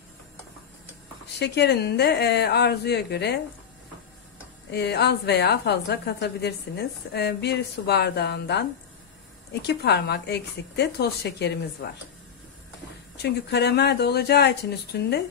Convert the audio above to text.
Şekerini de arzuya göre az veya fazla katabilirsiniz. Bir su bardağından 2 parmak eksik de toz şekerimiz var. Çünkü karamel de olacağı için üstünde.